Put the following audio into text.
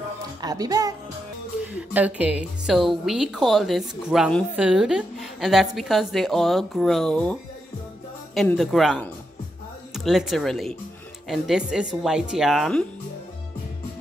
I'll be back. Okay, so we call this ground food, and that's because they all grow in the ground, literally. And this is white yam.